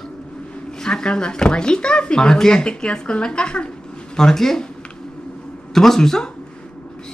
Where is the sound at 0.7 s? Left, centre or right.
Centre.